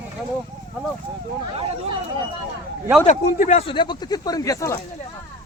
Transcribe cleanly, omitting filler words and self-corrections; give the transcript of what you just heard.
येऊ द्या, कोणती बी असू द्या, फक्त तिथपर्यंत घ्या, चला.